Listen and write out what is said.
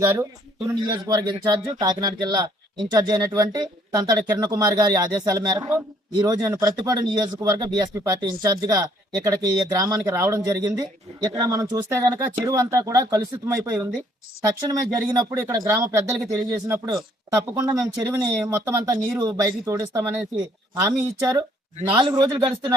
గారు, తుని నియోజకవర్గ ఇన్ఛార్జ్, కాకినాడ జిల్లా ఇన్ఛార్జ్ అయినటువంటి తంతడి కిరణ్ కుమార్ గారి ఆదేశాల మేరకు ఈ రోజు నేను ప్రత్తిపాడు నియోజకవర్గ బీఎస్పీ పార్టీ ఇన్ఛార్జిగా ఇక్కడికి ఈ గ్రామానికి రావడం జరిగింది. ఇక్కడ మనం చూస్తే గనక చెరువు అంతా కూడా కలుషితమైపోయి ఉంది. తక్షణమే జరిగినప్పుడు ఇక్కడ గ్రామ పెద్దలకి తెలియజేసినప్పుడు తప్పకుండా మేము చెరువుని మొత్తం అంతా నీరు బయటికి తోడిస్తామనేసి హామీ ఇచ్చారు. 4 రోజులు గడుస్తున్న.